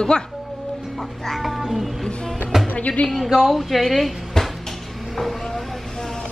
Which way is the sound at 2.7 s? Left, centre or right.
Left.